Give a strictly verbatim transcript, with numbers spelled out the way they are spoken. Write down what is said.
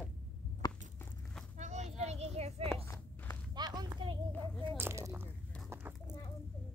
That one's gonna get here first. That one's gonna get here first. This one's gonna be here first. And that one's gonna.